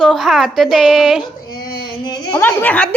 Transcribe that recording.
হাত দে। ওমা, তুমি হাত।